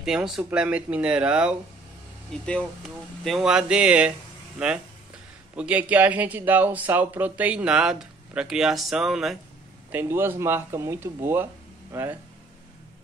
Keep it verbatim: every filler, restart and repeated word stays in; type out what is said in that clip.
Tem um suplemento mineral e tem, tem um A D E, né? Porque aqui a gente dá o sal proteinado para criação, né? Tem duas marcas muito boas, né?